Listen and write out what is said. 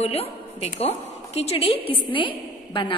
बोलो, देखो, खिचड़ी किसने बना।